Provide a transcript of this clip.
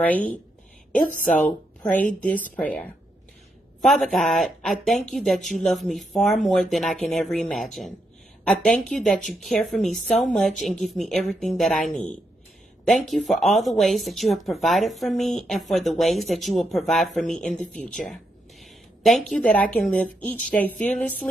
Afraid? If so, pray this prayer. Father God, I thank you that you love me far more than I can ever imagine. I thank you that you care for me so much and give me everything that I need. Thank you for all the ways that you have provided for me and for the ways that you will provide for me in the future. Thank you that I can live each day fearlessly.